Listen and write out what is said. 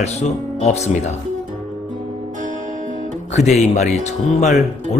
수 없습니다. 그대의 말이 정말.